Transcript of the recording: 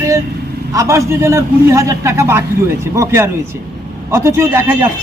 আবাস যোজনার 20,000 টাকা বাকি রয়েছে, বকেয়া রয়েছে, অথচ দেখা যাচ্ছে।